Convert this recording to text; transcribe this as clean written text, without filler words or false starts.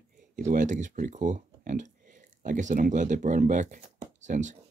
Either way, I think he's pretty cool. And like I said, I'm glad they brought him back, since